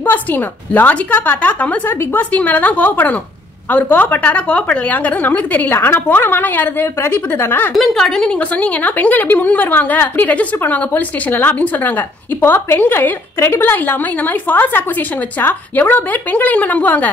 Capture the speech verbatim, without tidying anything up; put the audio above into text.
Boss team லாஜிக்கா பார்த்தா Kamal sir Bigg Boss team மேலதான் கோவப்படணும். அவர் கோவப்பட்டாரா கோவப்படலையாங்கிறது நம்மளுக்கு தெரியல. ஆனா போன மானம் யாருது? பிரதீப் தானே. விமன் கார்டுன்னு நீங்க சொன்னீங்கன்னா பெண்கள் எப்படி முன் வருவாங்க, எப்படி ரெஜிஸ்டர் பண்ணுவாங்க போலீஸ் ஸ்டேஷன்ல எல்லாம் அப்படின்னு சொல்றாங்க. இப்போ பெண்கள் கிரெடிபிளா இல்லாம இந்த மாதிரி ஃபால்ஸ் அக்யூசேஷன் வச்சா எவ்வளவு பேர் பெண்களை இனிமே நம்புவாங்க?